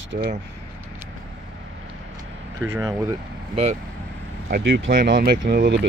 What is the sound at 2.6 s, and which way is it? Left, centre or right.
Speech, centre.